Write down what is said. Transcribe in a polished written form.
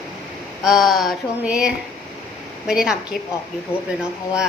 ช่วงนี้ ไม่ได้ทำคลิปออก YouTube เลยเนาะเพราะว่า